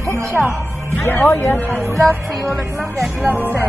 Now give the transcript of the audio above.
Picture. Yeah. Oh, yeah. I'd love to. You all look lovely. I'd love to.